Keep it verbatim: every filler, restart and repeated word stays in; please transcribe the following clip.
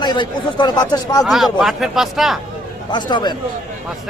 নাই ভাই, প্রচুর করে বাচ্চা পাঁচ দিন করবো। বাটফের পাঁচটা। পাঁচটা হবে। পাঁচটা।